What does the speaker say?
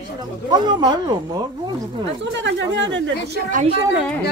하나 말이요, 뭐. 아, 소맥 한잔 해야 되는데 안 시원해.